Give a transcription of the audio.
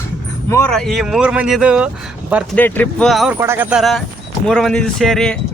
ಈ ಮೂರು ಮಂದಿದು birthday trip ಅವ್ರು ಕೊಡಕತ್ತಾರ, ಮೂರು ಮಂದಿದು ಸೇರಿ.